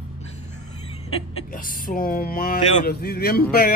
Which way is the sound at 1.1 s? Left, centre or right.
Left.